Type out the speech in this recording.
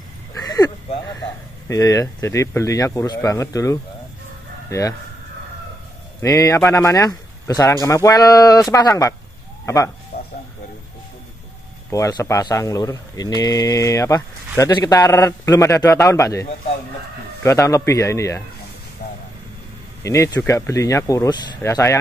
Kurus banget, Pak. Iya ya, jadi belinya kurus banget dulu. Ya. Ini apa namanya? Besaran kemarin poel sepasang, Pak. Apa? Sepasang 2010 itu. Poel sepasang, Lur. Ini apa? Berarti sekitar belum ada 2 tahun, Pak, 2 tahun lebih. 2 tahun lebih ya ini ya. Ini juga belinya kurus. Ya sayang.